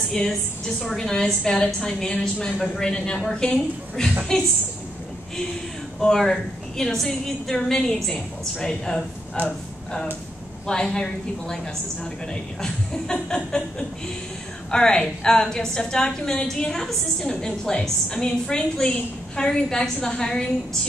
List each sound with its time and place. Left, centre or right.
0.1 s a woman's voice: centre
5.9 s a woman's voice: centre
10.7 s a woman's voice: centre